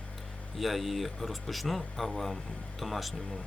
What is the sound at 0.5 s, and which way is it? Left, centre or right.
Speech, centre.